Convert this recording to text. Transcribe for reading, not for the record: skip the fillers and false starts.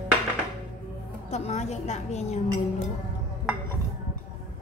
តមកយើងដាក់វាញ៉ាំមួយលក់។